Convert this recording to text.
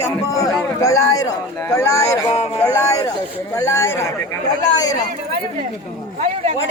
900, 900, 900, 900, 900.